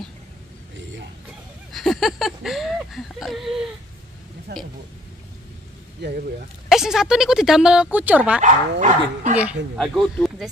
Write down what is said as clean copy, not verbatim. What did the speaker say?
Iya. Ini satu, Bu. Iya ya, Bu, ya. Eh, sing satu niku didamel kucur, Pak. Oh, Nggih. I go to This.